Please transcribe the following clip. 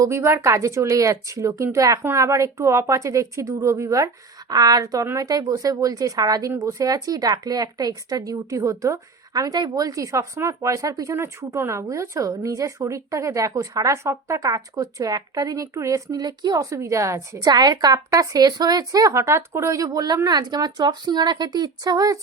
রবিবার কাজে চলে যাচ্ছিল, কিন্তু এখন আবার একটু অফ আছে দেখছি দু রবিবার। আর তন্ময় তাই বসে বলছে সারাদিন বসে আছি, ডাকলে একটা এক্সট্রা ডিউটি হতো। আমি তাই বলছি সবসময় পয়সার পিছনে ছুটো না, বুঝেছো? নিজের শরীরটাকে দেখো, সারা সপ্তাহ কাজ করছো, একটা দিন একটু রেস্ট নিলে কি অসুবিধা আছে? চায়ের কাপটা শেষ হয়েছে, হঠাৎ করে ওই যে বললাম না আজকে আমার চপ সিঙ্গারা খেতে ইচ্ছা হয়েছে।